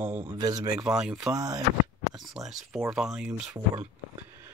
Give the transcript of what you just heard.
Viz Volume 5. That's the last 4 volumes for.